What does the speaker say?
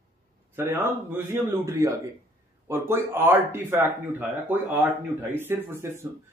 सरेआम म्यूजियम लूट लिया आके, और कोई आर्टिफैक्ट नहीं उठाया, कोई आर्ट नहीं उठाई, सिर्फ और सिर्फ।